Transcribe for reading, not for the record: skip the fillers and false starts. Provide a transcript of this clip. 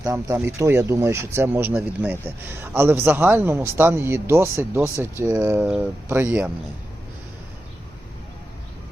Там, і то я думаю, що це можна відмити. Але в загальному стан її досить-досить приємний.